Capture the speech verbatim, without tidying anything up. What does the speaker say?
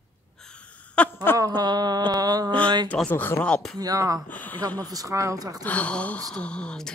Hoi. Het was een grap. Ja, ik had me verschuild achter de rolstoel.